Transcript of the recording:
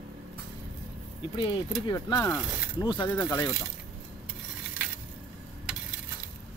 இப்படி திருப்பி வெட்டினா 100% களை வெட்டும்.